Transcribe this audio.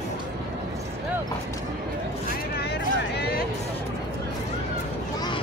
Air, air, Mbak.